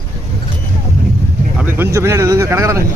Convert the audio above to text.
அப்படி கொஞ்சம் பின்னாடி வந்து கடற்கடை.